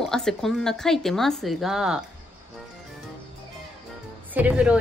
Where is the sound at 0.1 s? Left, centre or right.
Centre.